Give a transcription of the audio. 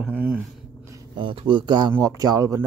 ធ្វើការងាប់ចោលប៉ុណ្ណឹង។